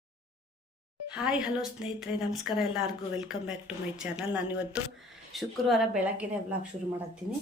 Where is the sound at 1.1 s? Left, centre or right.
Centre.